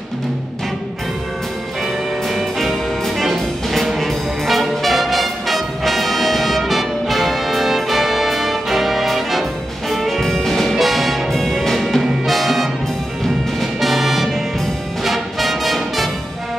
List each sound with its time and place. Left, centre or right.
2.2 s brass instrument: centre
12.0 s music: centre